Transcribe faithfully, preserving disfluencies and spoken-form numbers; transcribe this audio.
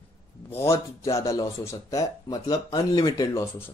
बहुत ज्यादा लॉस हो सकता है, मतलब अनलिमिटेड लॉस हो सकता है।